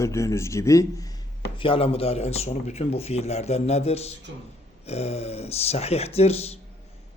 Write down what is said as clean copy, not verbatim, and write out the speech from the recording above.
Gördüğünüz gibi fiil mudari'in sonu bütün bu fiillerden nedir? Sahihtir.